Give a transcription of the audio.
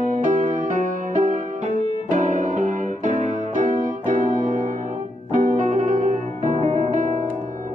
(no speech)